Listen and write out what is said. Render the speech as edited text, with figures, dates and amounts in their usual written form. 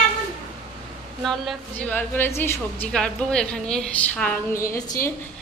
নলে সবজি বার করেছি, সবজি কাটবো। এখানে শাক নিয়েছি।